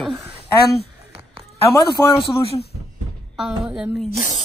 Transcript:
And am I the final solution? I don't know what that means.